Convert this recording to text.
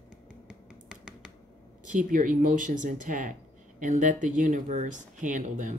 Keep your emotions intact and let the universe handle them.